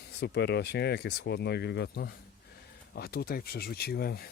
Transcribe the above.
Super rośnie, jak jest chłodno i wilgotno. A tutaj przerzuciłem.